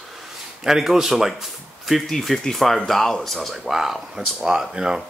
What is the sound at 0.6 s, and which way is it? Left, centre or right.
Speech, centre.